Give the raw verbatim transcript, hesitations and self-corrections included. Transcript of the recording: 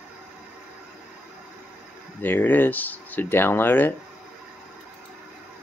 There it is. So download it.